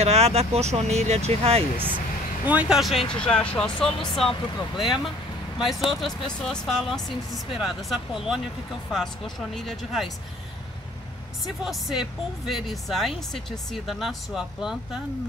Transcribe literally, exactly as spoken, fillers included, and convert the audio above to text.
Da cochonilha de raiz. Muita gente já achou a solução para o problema, mas outras pessoas falam assim desesperadas: Apolônia, o que que eu faço? Cochonilha de raiz. Se você pulverizar inseticida na sua planta,